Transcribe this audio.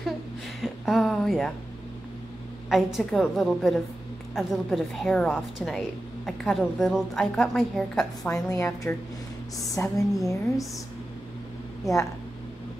Oh yeah. I took a little bit of hair off tonight. I got my hair cut finally after 7 years. Yeah.